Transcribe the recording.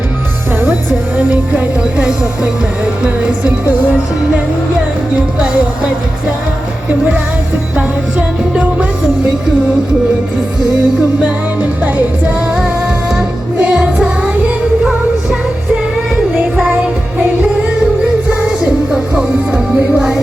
แต่ว่าเธอมีใครต่อใครชอบไปมากมายส่วนตัวฉันนั้นยังอยู่ไกลออกไปจากเธอคำว่ารักจากปากฉันดูเหมือนจะไม่คู่ควรจะสื่อความหมายมันไปเธอ เมื่อเธอยังคงชัดเจนในใจ ให้ลืมเรื่องเธอฉันก็คงทำไม่ไหว